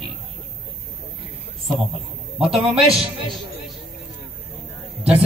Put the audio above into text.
ಸಮಮಲ. ಮತ್ತೊಮ್ಮೆ ಉಮೇಶ್. ಜರ್ಸಿ.